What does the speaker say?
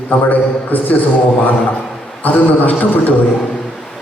നമ്മുടെ ക്രിസ്തീയ സമൂഹം മാറണം. അതൊന്ന് നഷ്ടപ്പെട്ടു പോയി.